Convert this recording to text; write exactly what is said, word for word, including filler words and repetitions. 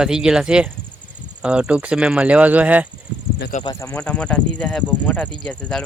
થઈ ગયેલા છે. હવે ટૂંક સમયમાં લેવા જો હે, નકર પાછા મોટા મોટા થઈ જાય, બહુ મોટા થઈ ગયા છે ઝાડવા.